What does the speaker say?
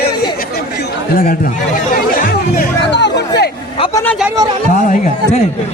எல்லாம் கரெக்டு தான். காலை வைங்க. சரி.